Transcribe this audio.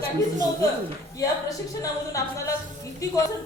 काहीच नव्हतं. या प्रशिक्षणामधून आपल्याला किती.